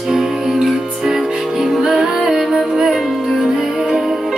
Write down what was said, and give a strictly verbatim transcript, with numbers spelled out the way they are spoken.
못한 이 말만 맴도네.